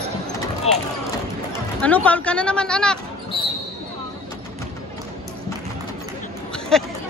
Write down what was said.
Ano, foul ka na naman, anak?